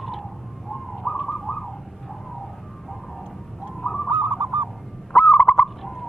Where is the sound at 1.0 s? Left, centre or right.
Centre.